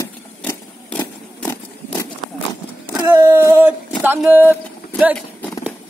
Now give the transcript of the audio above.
सामने देख।